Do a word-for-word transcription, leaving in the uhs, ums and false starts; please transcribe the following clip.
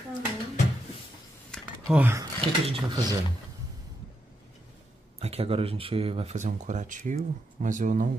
Oh, o que que a gente vai fazer? Aqui agora a gente vai fazer um curativo, mas eu não